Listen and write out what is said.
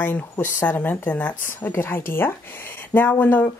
With sediment, then that's a good idea. Now when the